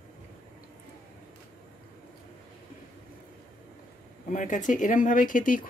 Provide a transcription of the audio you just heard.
আমার কাছে এরমভাবে খেতেই।